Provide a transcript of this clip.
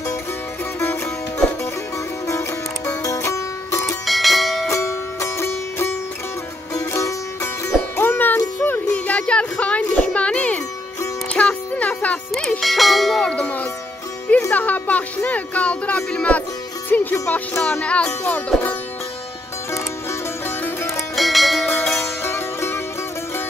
O mənfur hiləgər xain düşmənin kəsdi nəfəsini şanlı ordumuz. Bir daha başını qaldıra bilməz, çünki başlarını əzdi ordumuz.